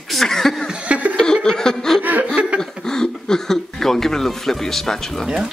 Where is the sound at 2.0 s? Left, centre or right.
Right.